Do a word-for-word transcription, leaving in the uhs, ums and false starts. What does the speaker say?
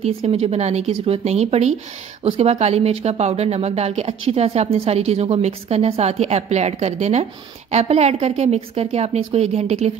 इसलिए मुझे बनाने की ज़रूरत नहीं पड़ी। उसके बाद काली मिर्च का पाउडर, नमक डाल के अच्छी तरह से आपने सारी चीज़ों को मिक्स करना है। साथ ही एप्पल ऐड कर देना है। एप्पल ऐड करके मिक्स करके आपने इसको एक घंटे के लिए।